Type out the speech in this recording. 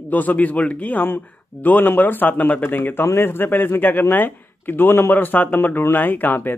220 volt की हम 2 number और 7 नंबर पे देंगे। तो हमने सबसे पहले इसमें क्या करना है कि 2 नंबर और 7 नंबर ढूंढना है कहाँ पे है।